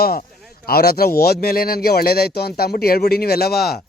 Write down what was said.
ಅವ್ರ ಹತ್ರ ಹೋದ್ಮೇಲೆ ನನಗೆ ಒಳ್ಳೇದಾಯ್ತು ಅಂತ ಅಂದ್ಬಿಟ್ಟು ಹೇಳ್ಬಿಡಿ ನೀವೆಲ್ಲವ.